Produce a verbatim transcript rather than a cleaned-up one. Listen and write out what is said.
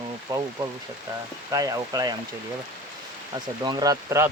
पाहू बघू शकता काय अवकळा आहे आमच्या. हे बघ. असं डोंगरात राहतो.